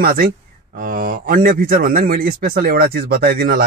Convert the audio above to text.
चाहिँ अन्य फिचर भन्दा नि मैले स्पेसल एउटा चिज बताइदिन।